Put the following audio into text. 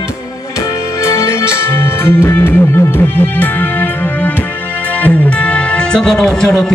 Txoj nkauj no ua tsaug rau tus.